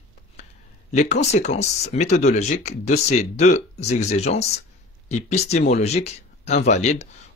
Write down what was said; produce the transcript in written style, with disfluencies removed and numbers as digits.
Les conséquences méthodologiques de ces deux exigences épistémologiques invalides.